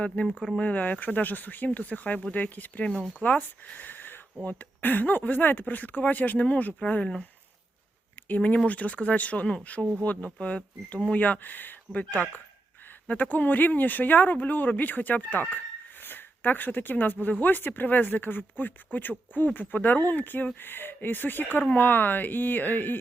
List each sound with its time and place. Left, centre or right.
0.2 s speech: left
8.4 s speech: left